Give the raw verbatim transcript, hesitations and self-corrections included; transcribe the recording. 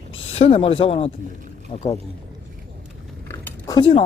세네 마리 잡아놨던데, 아까 보니까. 크지는.